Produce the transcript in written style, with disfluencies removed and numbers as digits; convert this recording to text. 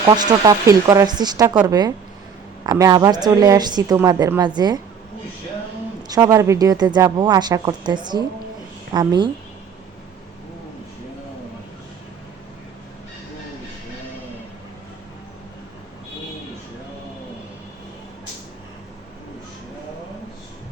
কষ্টটা ফিল করার চেষ্টা করবে। আমি আবার চলে আসছি তোমাদের মাঝে, সবার ভিডিওতে যাব আশা করতেছি আমি।